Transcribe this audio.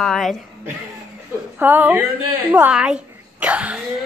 Oh my God.